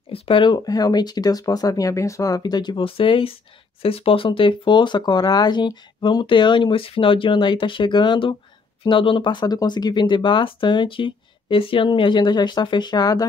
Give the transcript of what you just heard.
Espero realmente que Deus possa vir abençoar a vida de vocês. Vocês possam ter força, coragem. Vamos ter ânimo, esse final de ano aí tá chegando. Final do ano passado eu consegui vender bastante. Esse ano minha agenda já está fechada.